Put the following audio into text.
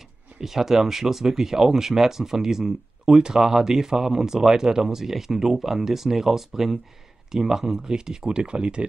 Ich hatte am Schluss wirklich Augenschmerzen von diesen Ultra-HD-Farben und so weiter. Da muss ich echt ein Lob an Disney rausbringen. Die machen richtig gute Qualität.